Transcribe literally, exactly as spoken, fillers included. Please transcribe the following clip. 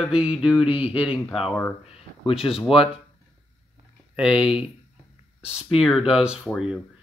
Heavy duty hitting power, which is what a spear does for you.